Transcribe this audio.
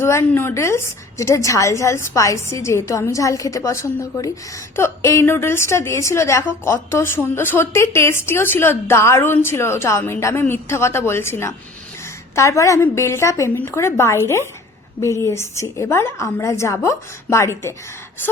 Noodles, যেটা ঝাল ঝাল স্পাইসি, যেহেতু আমি ঝাল খেতে পছন্দ করি, তো এই নুডলসটা দিয়েছিল। দেখো কত সুন্দর, সত্যি টেস্টিও ছিল, দারুণ ছিল চাউমিনটা, আমি মিথ্যা কথা বলছি না। তারপরে আমি বিলটা পেমেন্ট করে বাইরে বেরিয়ে এসেছি। এবার আমরা যাব বাড়িতে।